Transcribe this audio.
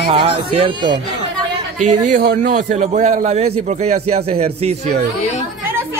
Ajá, es cierto. Y dijo, no, se lo voy a dar a la Bessy porque ella sí hace ejercicio. Sí.